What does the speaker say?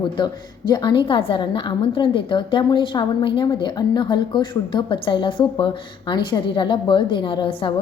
होतं, जे अनेक आजारांना आमंत्रण देतं. त्यामुळे श्रावण महिन्यामध्ये अन्न हलकं, शुद्ध, पचायला सोपं आणि शरीराला बळ देणारं असावं.